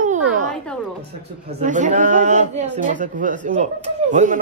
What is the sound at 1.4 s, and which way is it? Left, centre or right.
Speech, right.